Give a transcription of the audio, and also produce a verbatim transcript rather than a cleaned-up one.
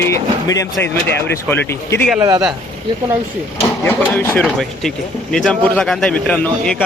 Medium साईजमध्ये average quality. किती गेला दादा? एकोणावीसशे. एकोणावीसशे रुपये. ठीक आहे. निजामपूरचा कांदा आहे मित्रांनो, एक.